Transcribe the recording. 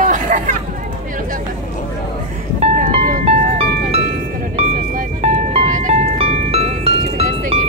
Skoro 10 let.